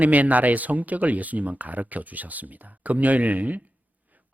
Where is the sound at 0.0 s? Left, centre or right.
Right.